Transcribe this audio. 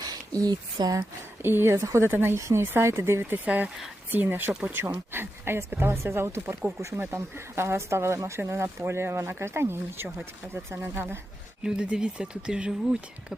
І заходите на їхній сайт і дивитеся ціни, що по чому. А я спиталася за оту парковку, що ми там ставили машину на полі. Вона каже: "Та ні, нічого, типу, за це не треба". Люди, дивіться, тут і живуть.